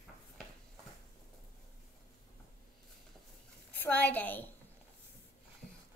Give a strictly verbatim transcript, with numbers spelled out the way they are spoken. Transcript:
Friday.